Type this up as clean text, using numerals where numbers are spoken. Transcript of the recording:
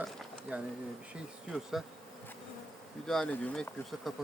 Yani bir şey istiyorsa müdahale ediyorum, etmiyorsa kapatıyorum.